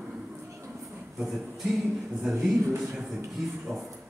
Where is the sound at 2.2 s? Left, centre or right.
Centre.